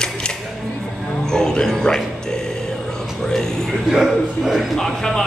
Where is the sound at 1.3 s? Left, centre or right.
Centre.